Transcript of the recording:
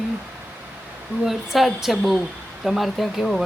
વરસાદ છે બહુ. તમારે ત્યાં કેવો?